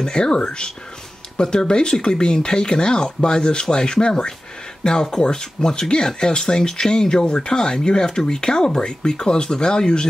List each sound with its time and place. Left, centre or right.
0.0 s speech: left